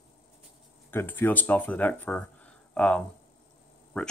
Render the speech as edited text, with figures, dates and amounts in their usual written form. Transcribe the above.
Good field spell for the deck for Rich.